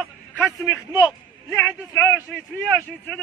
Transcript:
خاصهم يخدموا. اللي عنده 27 28.